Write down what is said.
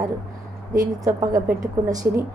దీనితో పగ పెట్టుకున్న శని.